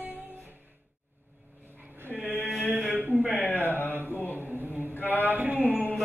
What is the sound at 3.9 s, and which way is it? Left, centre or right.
Mantra, right.